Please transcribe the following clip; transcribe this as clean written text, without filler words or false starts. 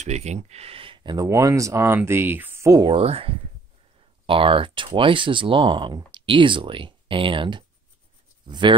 Speaking. And the ones on the 4 are twice as long easily and very